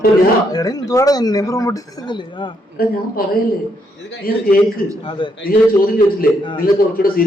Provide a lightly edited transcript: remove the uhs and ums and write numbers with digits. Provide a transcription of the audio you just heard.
എടാ, എന്തുവാടാ എന്നെ പ്രൊമോട്ട് ചെയ്തില്ലേ? ആ. എടാ, ഞാൻ പറയല്ലേ, നീ അത് കേക്ക്. അതെ. നീ ഒരു ചോദ്യം ചോദിച്ചില്ലേ, നിങ്ങൾക്ക് കുറച്ചുകൂടെ.